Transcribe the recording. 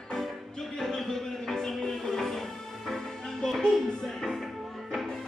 Yo quiero una enfermera que me examine el corazón. Tango Pulses.